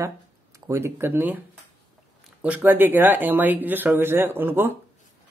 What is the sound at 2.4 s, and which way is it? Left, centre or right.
A man's voice, right.